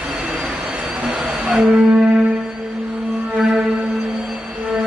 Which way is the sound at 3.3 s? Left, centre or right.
Right.